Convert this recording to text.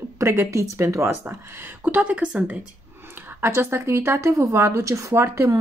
pregătiți pentru asta, cu toate că sunteți. Această activitate vă va aduce foarte